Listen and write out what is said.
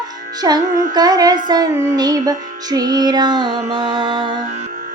Shankara ಸನ್ನಿಭ Shriram.